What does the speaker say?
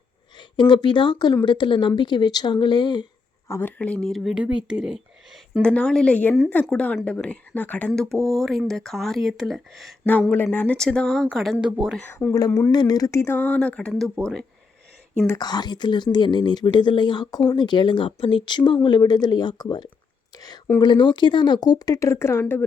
எங்கள் பிதாக்கள் உம்மிடத்தில் நம்பிக்கை வச்சாங்களே, அவர்களை நீர் விடுவித்தீரே. இந்த நாளில் என்ன கூட ஆண்டவரே, நான் கடந்து போகிற இந்த காரியத்தில் நான் உங்களை நினச்சி தான் கடந்து போகிறேன், உங்களை முன்னே நிறுத்தி தான் நான் கடந்து போகிறேன். இந்த காரியத்திலிருந்து என்னை நீர் விடுதலையாக்கும்னு கேளுங்க. அப்போ நிச்சயமாக உங்களை விடுதலையாக்குவார். உங்களை நோக்கி தான் நான் கூப்பிட்டுட்டு இருக்கிற ஆண்டவர்.